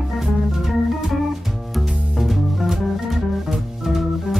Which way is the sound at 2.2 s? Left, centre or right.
Centre.